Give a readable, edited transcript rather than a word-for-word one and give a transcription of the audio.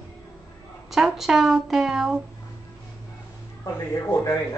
Tchau, tchau, Theo. Ligger kort där inne.